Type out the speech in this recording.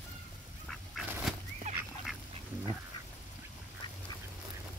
เห็นไหม